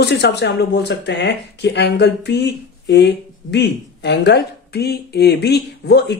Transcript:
उस हिसाब से हम लोग बोल सकते हैं कि angle PAB, angle PAB वो।